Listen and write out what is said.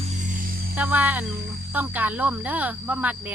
แต่ว่าอันต้องการร่มเด้อบ่มักแดด